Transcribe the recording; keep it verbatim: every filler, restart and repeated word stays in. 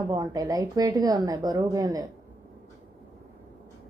బాగుంటాయి. లైట్ వెయిట్గా ఉన్నాయి, బరువుగా ఏం లేవు.